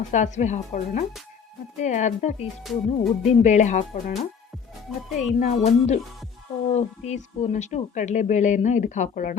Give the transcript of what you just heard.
ಸಾಸಿವೆ ಹಾಕ್ಕೊಳ್ಳೋಣ. ಮತ್ತು ಅರ್ಧ ಟೀ ಸ್ಪೂನು ಉದ್ದಿನಬೇಳೆ ಹಾಕ್ಕೊಳ್ಳೋಣ. ಮತ್ತು ಇನ್ನು 1 ಟೀ ಸ್ಪೂನಷ್ಟು ಕಡಲೆಬೇಳೆಯನ್ನು ಇದಕ್ಕೆ ಹಾಕ್ಕೊಳ್ಳೋಣ.